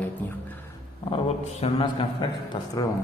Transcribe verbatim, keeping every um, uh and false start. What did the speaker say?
От них. А вот Sönmez Construction построил.